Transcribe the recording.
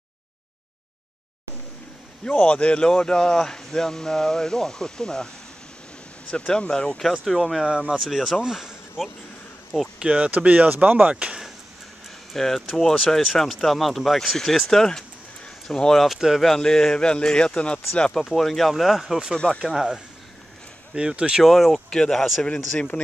Ja, det är lördag den vad är det då? 17 september och här står jag med Mats Eliasson och Tobias Bambach. Två av Sveriges främsta mountainbike-cyklister som har haft vänligheten att släpa på den gamla uppför backarna här. Vi är ute och kör och det här ser väl inte så imponerande.